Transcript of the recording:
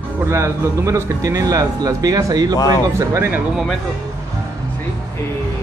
Por los números que tienen las vigas ahí lo pueden observar en algún momento. Sí.